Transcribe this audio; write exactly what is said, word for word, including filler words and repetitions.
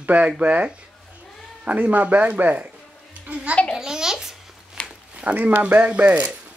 Bag back. I need my bag back. I'm not getting it. I need my bag back.